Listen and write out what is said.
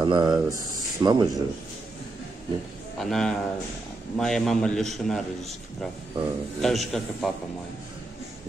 Она с мамой живет? Нет? Моя мама лишена родительских прав. Так же, как и папа мой.